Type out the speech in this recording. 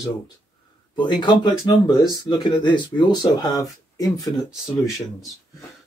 Result. But in complex numbers, looking at this, we also have infinite solutions.